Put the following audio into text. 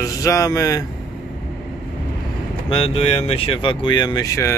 Wjeżdżamy, meldujemy się, wagujemy się.